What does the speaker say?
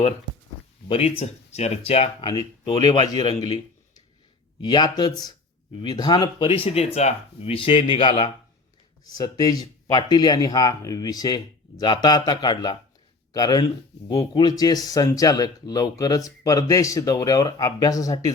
बरीच चर्चा आणि टोलेबाजी रंगली. यातच विधान परिषदेचा विषय निघाला. सतेज पाटील यांनी हा विषय जाता आता काढला, कारण गोकुळचे संचालक लवकरच परदेश दौऱ्यावर अभ्यासासाठी.